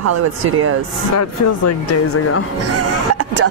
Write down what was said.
Hollywood Studios. That feels like days ago.